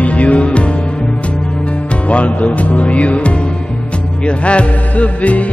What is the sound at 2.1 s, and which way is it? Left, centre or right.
Music, left.